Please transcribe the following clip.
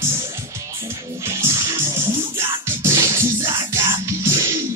You got the peaches, I got the.